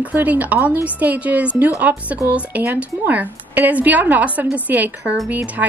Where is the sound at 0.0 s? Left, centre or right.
Right.